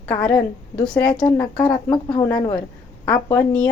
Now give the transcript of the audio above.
कारण दुसऱ्याच्या नकारात्मक भावनांवर आपण.